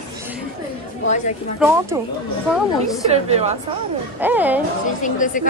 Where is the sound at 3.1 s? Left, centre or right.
Right.